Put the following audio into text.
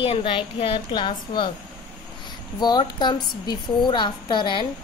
And write here classwork. What comes before, after and